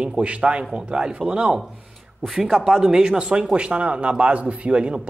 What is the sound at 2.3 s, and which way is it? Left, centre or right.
Speech, centre.